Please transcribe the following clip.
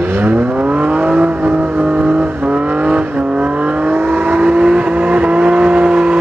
(no speech)